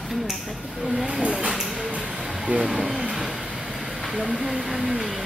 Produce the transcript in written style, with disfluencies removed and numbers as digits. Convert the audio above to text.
Em là phải thích con gái lùn. Ghê hả? Lùn hơn anh nè.